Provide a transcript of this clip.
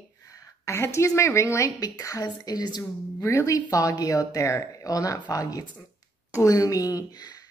I had to use my ring light because it is really foggy out there. Well, not foggy, it's gloomy.